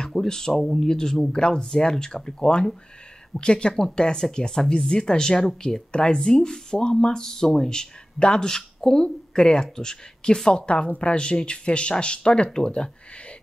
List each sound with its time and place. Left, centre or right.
0.0 s speech: centre